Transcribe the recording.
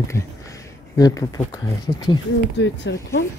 Lijepo pokazati. Evo tu je crkva.